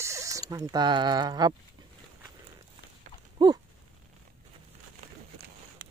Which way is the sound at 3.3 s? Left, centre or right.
Centre.